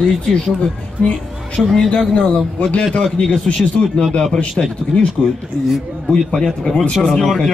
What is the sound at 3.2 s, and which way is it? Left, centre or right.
Speech, centre.